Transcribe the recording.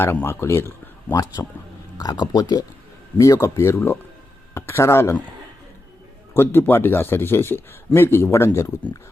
మాకు లేదు, మార్చము. కాకపోతే మీ యొక్క పేరులో అక్షరాలను కొద్దిపాటిగా సరిచేసి మీకు ఇవ్వడం జరుగుతుంది.